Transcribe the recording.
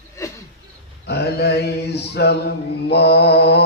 أليس الله.